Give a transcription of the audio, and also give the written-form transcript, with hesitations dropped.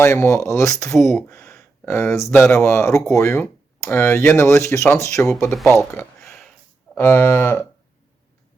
Маємо листву з дерева рукою. Є невеличкий шанс, що випаде палка.